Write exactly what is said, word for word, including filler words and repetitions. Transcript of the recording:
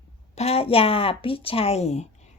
พระยาพิชัย